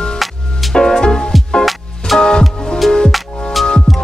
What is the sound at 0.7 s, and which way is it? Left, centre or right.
Music, centre.